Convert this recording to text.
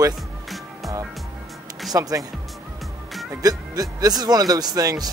With something like this. This is one of those things.